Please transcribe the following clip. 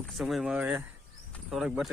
સમયમાં હવે થોડાક.